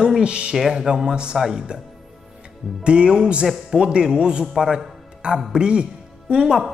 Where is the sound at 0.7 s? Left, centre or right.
Right.